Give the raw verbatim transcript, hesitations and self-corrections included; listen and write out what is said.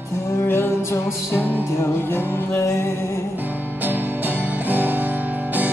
的人总先掉眼泪。